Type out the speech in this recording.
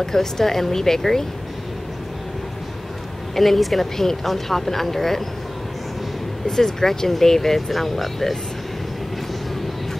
Costa and Lee Bakery. And then he's gonna paint on top and under it. This is Gretchen Davids, and I love this.